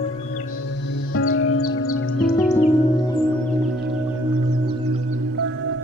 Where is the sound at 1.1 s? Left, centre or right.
Left.